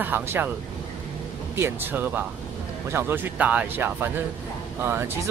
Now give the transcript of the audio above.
航厦电车吧，我想说去搭一下，反正其实。